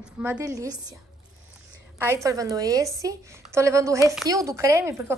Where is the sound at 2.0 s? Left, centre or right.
Centre.